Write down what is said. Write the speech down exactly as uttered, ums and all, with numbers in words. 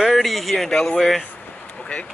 We're already here in Delaware. Okay.